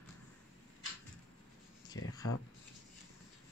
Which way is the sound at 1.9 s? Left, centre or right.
Left.